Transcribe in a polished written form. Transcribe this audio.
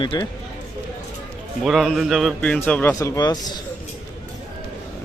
মিনিটে। বোরহানউদ্দিন যাবে Prince of Russell pass.